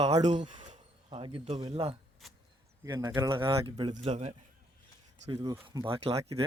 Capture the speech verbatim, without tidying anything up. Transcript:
ಕಾಡು ಆಗಿದ್ದವೆಲ್ಲ ಈಗ ನಗರಗಳಾಗಿ ಬೆಳೆದಿದ್ದಾವೆ. ಸೊ ಇದು ಬಾಗ್ಲು ಹಾಕಿದೆ.